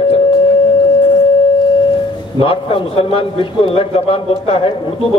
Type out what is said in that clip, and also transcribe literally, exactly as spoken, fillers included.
North का मुसलमान बिल्कुल अलग जबान बोलता है, उर्दू।